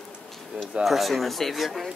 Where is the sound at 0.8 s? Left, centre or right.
Centre.